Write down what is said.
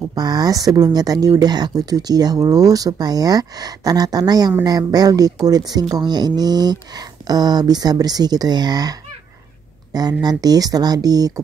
Kupas. Sebelumnya tadi udah aku cuci dahulu supaya tanah-tanah yang menempel di kulit singkongnya ini bisa bersih gitu ya. Dan nanti setelah dikupas